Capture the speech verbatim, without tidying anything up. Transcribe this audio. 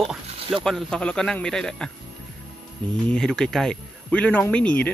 แล้วก็เราก็นั่งไม่ได้เลยอ่ะ นี่ให้ดูใกล้ๆอุ้ยแล้วน้องไม่หนีด้วย